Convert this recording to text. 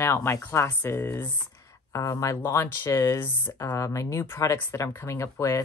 Out my classes, my launches, my new products that I'm coming up with.